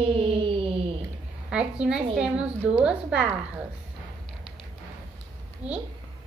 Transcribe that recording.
Aqui nós temos duas barras. E